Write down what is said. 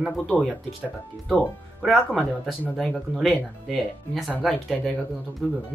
んなことをやってきたかっていうと、これはあくまで私の大学の例なので、皆さんが行きたい大学の部分をね、